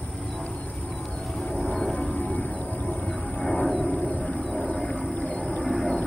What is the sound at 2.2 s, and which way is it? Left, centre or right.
Music, left.